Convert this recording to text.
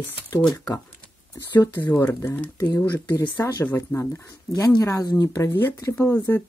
Только все твердое, ты ее уже пересаживать надо. Я ни разу не проветривала за